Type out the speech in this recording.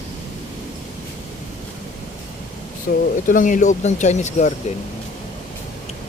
So, ito lang yung loob ng Chinese Garden.